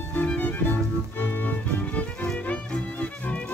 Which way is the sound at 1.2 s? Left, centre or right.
Left.